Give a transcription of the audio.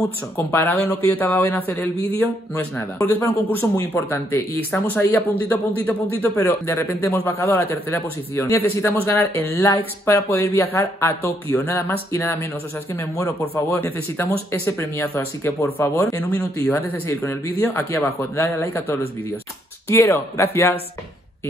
Mucho. Comparado en lo que yo tardaba en hacer el vídeo, no es nada. Porque es para un concurso muy importante y estamos ahí a puntito, a puntito, a puntito, pero de repente hemos bajado a la tercera posición. Necesitamos ganar en likes para poder viajar a Tokio, nada más y nada menos. O sea, es que me muero, por favor. Necesitamos ese premiazo, así que por favor, en un minutillo, antes de seguir con el vídeo, aquí abajo, dale a like a todos los vídeos. Os quiero, gracias. Y